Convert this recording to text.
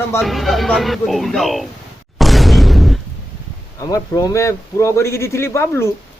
বাবলু, আমি বাবলু করে দিচ্ছি, যাও। আমার ফর্মে পুরো করিকি দিছিলি বাবলু।